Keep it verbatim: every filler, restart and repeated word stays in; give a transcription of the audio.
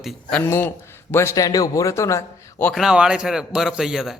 અને હું બસ સ્ટેન્ડે ઊભો રહેતો ને, ઓખના વાળે છે બરફ થઈ ગયા હતા.